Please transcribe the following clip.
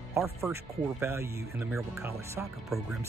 Our first core value in the Maryville College soccer program